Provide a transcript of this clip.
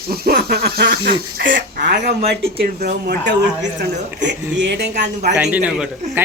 ఆగం పట్టించాడు బ్రో, మొట్ట ఉడికిస్తుండు. ఏటం కాదు. కంటిన్యూ కొట్టు.